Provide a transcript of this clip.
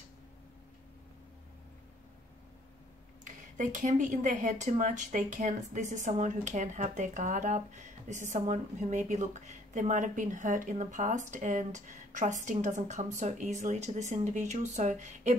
They can be in their head too much. This is someone who can have their guard up. This is someone who maybe, look, they might have been hurt in the past and trusting doesn't come so easily to this individual. So it